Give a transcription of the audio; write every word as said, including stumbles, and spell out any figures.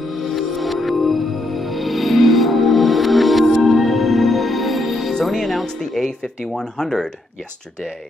Sony announced the A fifty-one hundred yesterday.